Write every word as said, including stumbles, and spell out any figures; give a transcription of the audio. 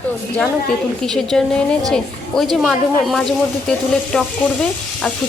জানো তেঁতুল কিসের জন্য এনেছে? ওই যে মাঝে মাঝে মধ্যে তেঁতুলের টক করবে আর।